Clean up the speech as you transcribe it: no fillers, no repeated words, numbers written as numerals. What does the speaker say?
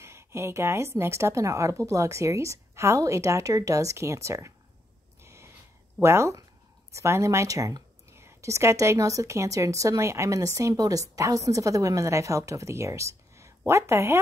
Hey guys, next up in our Audible blog series, How a Doctor Does Cancer. Well, it's finally my turn. Just got diagnosed with cancer and suddenly I'm in the same boat as thousands of other women that I've helped over the years. What the hell?